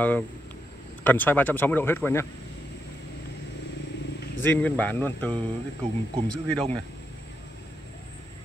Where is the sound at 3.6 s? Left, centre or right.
Left.